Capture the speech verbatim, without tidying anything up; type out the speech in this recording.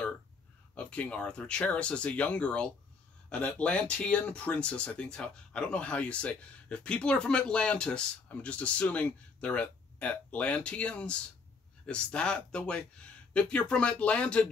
Of King Arthur. Charis is a young girl, an Atlantean princess. I think how, I don't know how you say. If people are from Atlantis, I'm just assuming they're at Atlanteans. Is that the way? If you're from Atlanta,